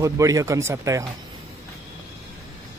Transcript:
बहुत बढ़िया कंसेप्ट है यहाँ।